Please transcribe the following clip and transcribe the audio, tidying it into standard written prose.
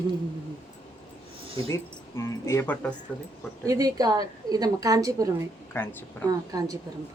ఇది ఏ పట్టు వస్తుంది? పట్టు? ఇదమ్మా కాంచీపురమే. కాంచీపురం. కాంచీపురం.